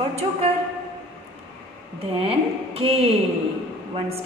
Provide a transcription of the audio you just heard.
For joker. Then K. One.